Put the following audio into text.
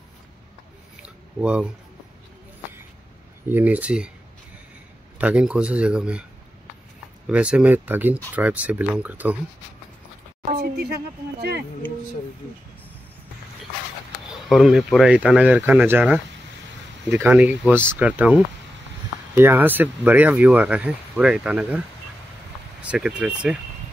वाह, ये नीचे तागिन कौन सा जगह में? वैसे मैं तागिन ट्राइब से बिलोंग करता हूँ। और मैं पूरा ईटानगर का नज़ारा दिखाने की कोशिश करता हूँ। यहाँ से बढ़िया व्यू आ रहा है पूरा ईटानगर सेक्रेटरीट से।